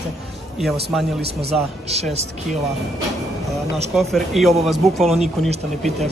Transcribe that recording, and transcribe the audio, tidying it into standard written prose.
I evo, smanjili smo za 6 kila naš kofer i ovo vas bukvalno niko ništa ne pita jer